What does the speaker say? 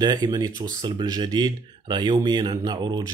دائما يتوصل بالجديد. راه يوميا عندنا عروض.